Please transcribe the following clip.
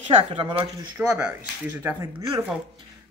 Check, because I'm allergic to strawberries. These are definitely beautiful.